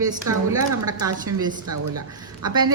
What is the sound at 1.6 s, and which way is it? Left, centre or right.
Speech, right.